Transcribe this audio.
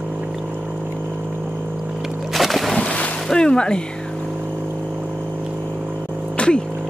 哎呦妈嘞！呸！